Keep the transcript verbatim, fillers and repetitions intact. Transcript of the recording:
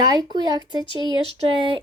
Lajku, jak chcecie jeszcze.